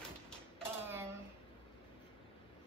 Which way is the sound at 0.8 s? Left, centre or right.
Centre.